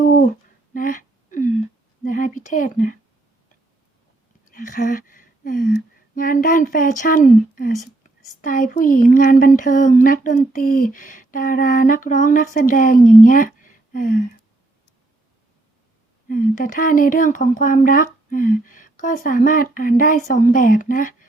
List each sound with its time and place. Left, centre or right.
0.7 s a sound: left
4.5 s speech: left
16.3 s speech: left